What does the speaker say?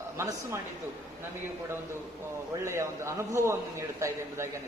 ಮನಸ್ಸು ಮಾಡಿದ್ದು ನಮಗೆ ಕೂಡ ಒಂದು ಒಳ್ಳೆಯ ಒಂದು ಅನುಭವವನ್ನು ನೀಡುತ್ತಾ ಇದೆ ಎಂಬುದಾಗಿ.